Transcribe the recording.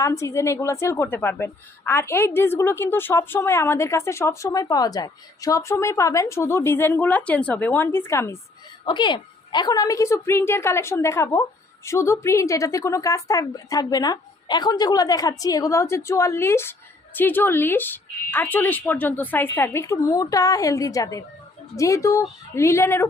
সিজনে এগুলো সেল করতে পারবেন। আর এই ড্রেসগুলো কিন্তু সব সময় আমাদের কাছে সব সময় পাওয়া যায়, সব সময় পাবেন, শুধু ডিজাইনগুলো চেঞ্জ হবে। One piece kameez. ওকে, এখন আমি কিছু প্রিন্টের কালেকশন দেখাবো। শুধু প্রিন্ট, এটাতে কোনো কাজ থাকবে না। এখন যেগুলো দেখাচ্ছি এগুলো হচ্ছে 44, 46, 48 পর্যন্ত সাইজ থাকবে। একটু মোটা হেলদি যাদের, যেহেতু লিলেনের।